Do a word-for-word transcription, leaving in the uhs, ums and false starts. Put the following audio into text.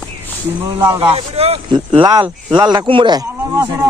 লাল লালটা কুমড়ে।